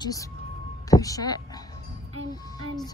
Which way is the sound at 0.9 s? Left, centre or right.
Centre.